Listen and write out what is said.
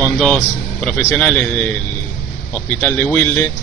Con dos profesionales del Hospital de Wilde.